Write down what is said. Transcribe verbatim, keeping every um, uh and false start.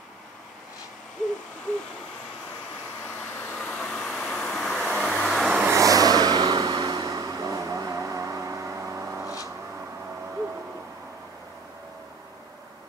(no speech)